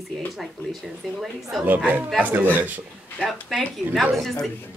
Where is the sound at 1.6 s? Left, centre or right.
Right.